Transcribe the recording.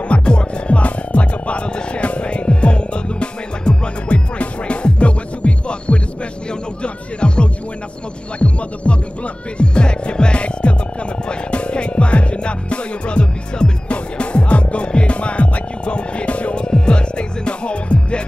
My cork is pop like a bottle of champagne. On the loose, man, like a runaway freight train. Nowhere to be fucked with, especially on no dumb shit. I rode you and I smoked you like a motherfucking blunt, bitch. Pack your bags, 'cause I'm coming for you. Can't find you now, so your brother be subbing for you. I'm gon' get mine like you gon' get yours. Blood stains in the halls, dead.